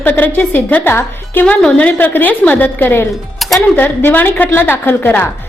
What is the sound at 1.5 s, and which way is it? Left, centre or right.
A woman's voice, centre.